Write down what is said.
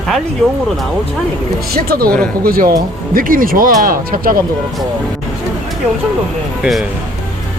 달리기용으로 나온 차네 그게. 시트도 그렇고, 그죠? 느낌이 좋아. 착좌감도 그렇고. 시트 느낌 엄청 좋네. 예.